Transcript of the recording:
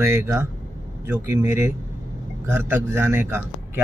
रहेगा जो कि मेरे घर तक जाने का। क्या।